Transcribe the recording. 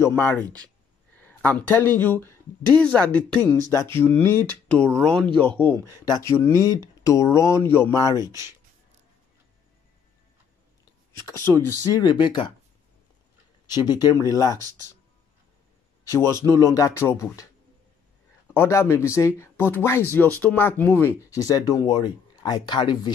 Your marriage. I'm telling you, these are the things that you need to run your home, that you need to run your marriage. So you see Rebecca, she became relaxed. She was no longer troubled. Others may be saying, but why is your stomach moving? She said, don't worry, I carry vision.